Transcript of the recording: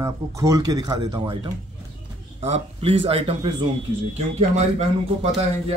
आपको खोल के दिखा देता हूँ आइटम। आप प्लीज आइटम पे जूम कीजिए, क्योंकि हमारी बहनों को पता है ये।